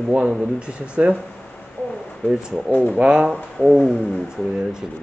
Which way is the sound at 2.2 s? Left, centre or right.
Centre.